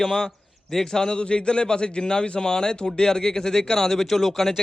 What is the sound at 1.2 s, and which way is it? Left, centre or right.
A man's voice, left.